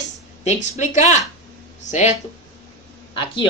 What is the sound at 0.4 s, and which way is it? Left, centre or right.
Speech, left.